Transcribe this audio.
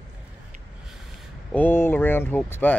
All around Hawke's Bay.